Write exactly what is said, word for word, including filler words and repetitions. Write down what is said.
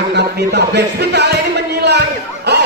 Angkat minta back speed kali ini menyilang.